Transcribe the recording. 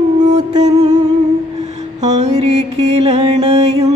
തൻ അരികിലണയും.